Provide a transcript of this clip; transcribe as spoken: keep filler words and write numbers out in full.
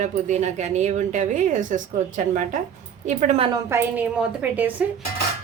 పుదీనా కానీ ఏవి ఉంటే అవి వేసేసుకోవచ్చు అనమాట. ఇప్పుడు మనం పైన మూత పెట్టేసి.